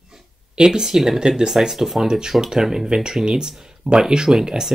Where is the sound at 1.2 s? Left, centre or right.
Centre.